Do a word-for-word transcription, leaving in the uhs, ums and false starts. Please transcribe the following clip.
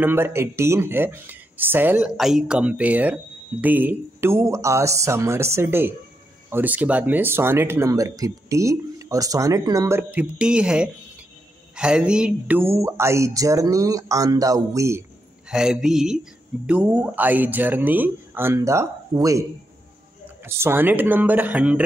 Number eighteen है Shall I compare thee to a summer's day. और इसके बाद में sonnet number fifty, और sonnet number fifty है Heavy do I journey on the way, heavy do I journey on the way. Sonnet number hundred.